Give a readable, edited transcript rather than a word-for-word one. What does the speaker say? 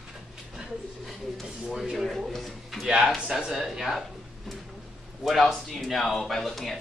Yeah, it says it, yeah. What else do you know by looking at